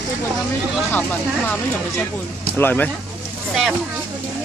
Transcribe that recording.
คือบุญทำให้ทุกถามมันมาไม่ถึงเพชรบูรณ์ อร่อยไหม แซ่บ